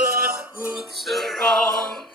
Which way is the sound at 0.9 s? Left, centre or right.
Centre.